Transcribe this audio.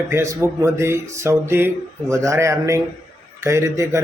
ફેસબુકમાંથી સૌથી વધારે અર્નિંગ કઈ રીતે કરવી?